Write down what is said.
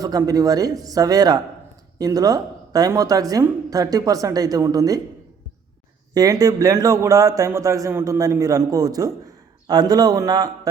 Company వారి సవేరా, ఇందులో థైమోథాక్సిమ్ 30% అయితే ఉంటుంది. ఏంటి బ్లెండ్లో కూడా థైమోథాక్సిమ్ ఉంటుందని మీరు అనుకోవచ్చు. అందులో ఉన్న